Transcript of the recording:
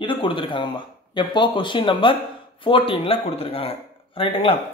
இது கொடுத்துருக்காங்கம்மா. எப்போ? Question number 14 கொடுத்துருக்காங்க. ரைட்டுங்களா?